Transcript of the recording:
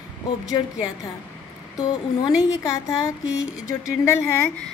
Observe किया था। तो उन्होंने ये कहा था कि जो टिंडल है।